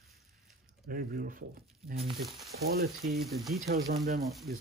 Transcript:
Very beautiful. And the quality, the details on them is